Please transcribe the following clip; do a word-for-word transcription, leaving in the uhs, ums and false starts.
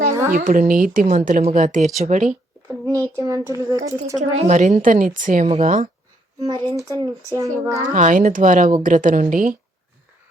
ఇప్పుడు నీతిమంతులముగా తీర్చబడి, నీతిమంతులుగా తీర్చబడి, మరింత నిశ్చయముగా మరింత నిశ్చయముగా ఆయన ద్వారా ఉగ్రత నుండి.